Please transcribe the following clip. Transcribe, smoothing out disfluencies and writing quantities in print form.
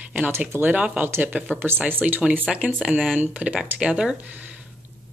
And I'll take the lid off, I'll dip it for precisely 20 seconds and then put it back together.